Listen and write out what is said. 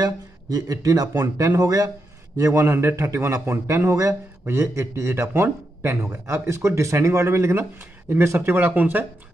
ये 18/10 हो गया, ये 131/10 हो गया और ये 88/10 हो गया। अब इसको डिसेंडिंग ऑर्डर में लिखना, इनमें सबसे बड़ा कौन सा है?